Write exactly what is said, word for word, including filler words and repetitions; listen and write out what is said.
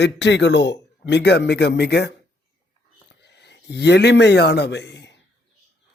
வெற்றிகளோ மிக மிக மிக எளிமையானவை.